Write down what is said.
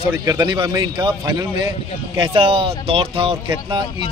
गर्दनीबाग में इनका फाइनल में कैसा दौर था और कितना